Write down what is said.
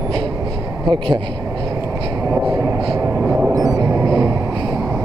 Okay.